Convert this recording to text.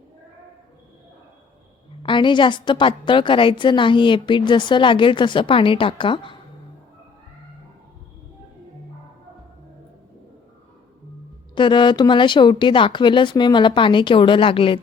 आणि जास्त पातळ करायचं नाही आहे पीठ, जसं लागेल तसं पाणी टाका. तर तुम्हाला शेवटी दाखवेलच मी मला पाणी केवढं लागले.